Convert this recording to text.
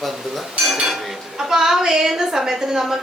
അപ്പോൾ നമുക്ക് വേവിച്ചെടുക്കാം. അപ്പോൾ ആ വേകുന്ന സമയത്തിന് നമുക്ക്.